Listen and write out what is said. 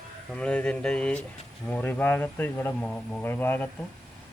നമ്മൾ ഇതിന്റെ ഈ മുറി ഭാഗത്ത് ഇവിടെ മുകൾ ഭാഗത്തും.